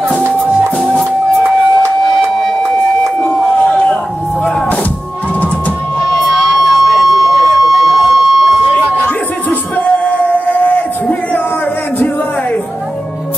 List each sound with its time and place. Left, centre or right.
3.7 s music: centre
6.3 s a sound: centre
9.0 s music: left